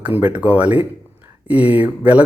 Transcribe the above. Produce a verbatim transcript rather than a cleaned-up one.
పక్కన పెట్టుకోవాలి. ఈ వెల.